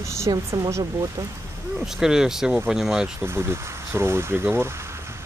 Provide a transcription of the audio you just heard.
З чим це може бути? Ну, скорее всего, понимает, что будет суровый приговор.